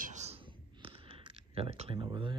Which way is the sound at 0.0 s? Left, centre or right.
Right.